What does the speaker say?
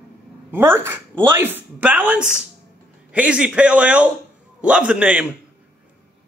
Merc Life Balance? Hazy Pale Ale? Love the name.